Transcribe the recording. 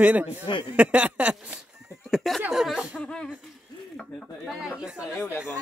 Miren.